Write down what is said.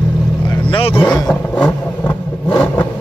All right, now go ahead.